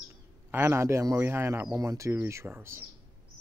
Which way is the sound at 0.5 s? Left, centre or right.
Right.